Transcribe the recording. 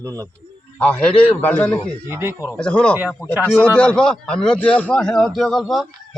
Loan লাগবে। হ্যাঁ, হেডে ভালো। নাকি? এটাই করো। আচ্ছা শোনো, টিয়া পয়সা আছে না তুইও দিয়ে আলফা, আমিও দিয়ে আলফা, হ্যাঁ দিয়ে আলফা।